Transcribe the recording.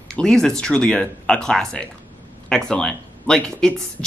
Leaves is truly a classic. Excellent. Like, it's